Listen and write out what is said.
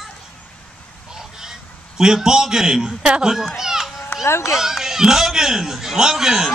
We have ball game. No. Logan. Logan. Logan.